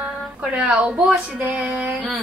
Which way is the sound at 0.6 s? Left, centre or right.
Right.